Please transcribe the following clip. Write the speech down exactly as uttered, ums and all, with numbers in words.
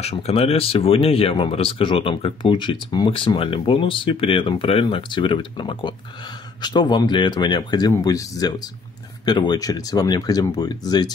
Нашем канале. Сегодня я вам расскажу о том, как получить максимальный бонус и при этом правильно активировать промокод. Что вам для этого необходимо будет сделать? В первую очередь вам необходимо будет зайти.